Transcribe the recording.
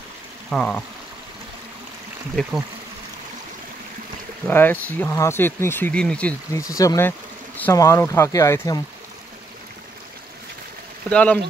हाँ देखो गाइस, यहाँ से इतनी सीढ़ी नीचे से हमने सामान उठा के आए थे हम। फिलहाल हम।